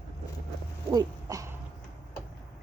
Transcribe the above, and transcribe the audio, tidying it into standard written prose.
Ой.